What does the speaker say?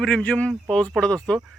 रिमझिम पाऊस पडत असतो.